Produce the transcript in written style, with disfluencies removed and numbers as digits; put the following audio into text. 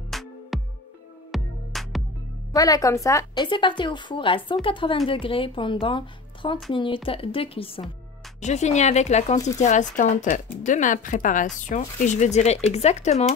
Voilà comme ça, et c'est parti au four à 180 degrés pendant 30 minutes de cuisson. Je finis avec la quantité restante de ma préparation et je vous dirai exactement.